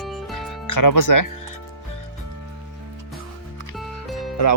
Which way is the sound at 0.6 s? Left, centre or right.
Left.